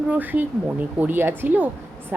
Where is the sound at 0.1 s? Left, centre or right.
Right.